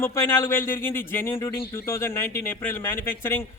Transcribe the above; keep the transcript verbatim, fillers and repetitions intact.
ముప్పై నాలుగు వేలు తిరిగింది. Genuine reading, two thousand nineteen April manufacturing.